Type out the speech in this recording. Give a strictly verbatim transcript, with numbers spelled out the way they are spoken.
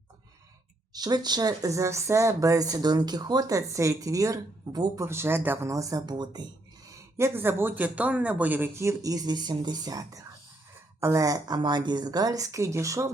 Швидше за все, без Дон Кіхота цей твір був би вже давно забутий, як забуті тонни бойовиків із вісімдесятих. Але Амадіс Гальський дійшов.